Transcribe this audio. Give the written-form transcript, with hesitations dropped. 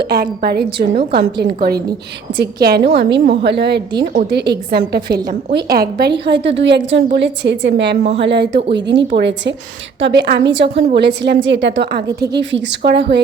একবারের জন্য কমপ্লেন করেনি যে কেন আমি মহালয়ার দিন ওদের এক্সামটা ফেললাম। ওই একবারই হয়তো দুই একজন বলেছে যে ম্যাম মহালয়া তো ওই দিনই পড়েছে। তবে আমি যখন বলেছিলাম যে এটা তো আগে থেকেই ফিক্সড করা হয়ে